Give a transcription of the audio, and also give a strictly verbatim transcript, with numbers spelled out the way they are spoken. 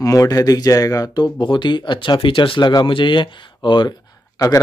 Mode है दिख जाएगा। तो बहुत ही अच्छा फीचर्स लगा मुझे ये। और अगर।